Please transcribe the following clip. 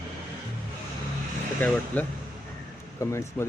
कसं काय वाटलं कमेंट्समध्ये.